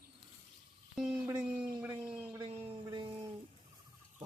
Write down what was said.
Bring bring bring bring.